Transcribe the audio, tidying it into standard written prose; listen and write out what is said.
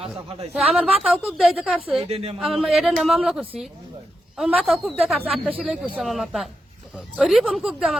হ্যাঁ, আমার মাথাও খুব দেয় যে কাটছে। আমার এটা নিয়ে মামলা করছি। আমার মাথাও খুব দিয়ে কাটছে, 8টা সেলাই করছে আমার মাথায়। ওই রিপন খুব দিয়ে আমার।